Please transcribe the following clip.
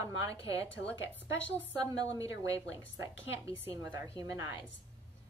On Mauna Kea to look at special submillimeter wavelengths that can't be seen with our human eyes.